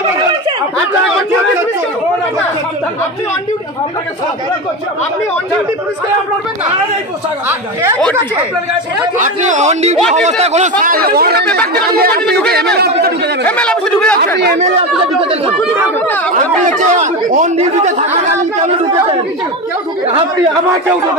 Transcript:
আপনি on duty পুলিশকে করবেন না। ঠিক আছে, আপনি অন ডিউটি অবস্থা কোনো এমএলএ অফিসে ঢুকে যাবেন। এমএলএ অফিসে ঢুকে যাচ্ছেন। আপনি এমএলএ অফিসে ঢুকেছেন কেন? আপনি হচ্ছে অন ডিউটিতে থাকাকালীন কেন ঢুকেছেন? আপনি আবার কেউ।